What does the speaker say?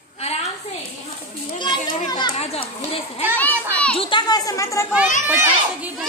आराम से, यहाँ पे पीढ़ा वगैरह है, टकरा जाओ धीरे से, है ना? जूता को ऐसे मत रखो, कोई फट से गिर जाए।